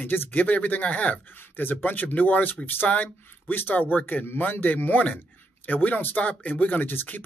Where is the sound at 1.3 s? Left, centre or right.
Left.